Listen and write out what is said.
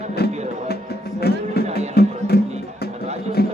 ನಗರದ ಸಂಗೊಳ್ಳಿ ರಾಯಣ್ಣ ಪ್ರಶಸ್ತಿ, ರಾಜ್ಯೋತ್ಸವ.